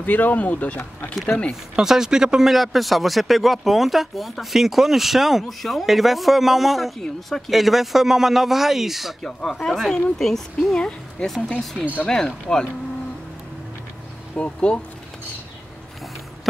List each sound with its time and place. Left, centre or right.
0.0 s speech: left
1.1 s speech: centre
1.8 s speech: centre
9.2 s speech: centre
10.8 s speech: centre
11.2 s speech: centre
12.5 s speech: centre
14.3 s speech: left